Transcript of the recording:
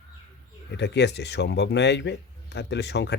এটা কি আসছে? সম্ভব নয় আসবে। আর তাহলে সংখ্যা।